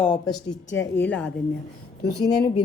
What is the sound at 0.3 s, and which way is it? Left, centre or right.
Speech, centre.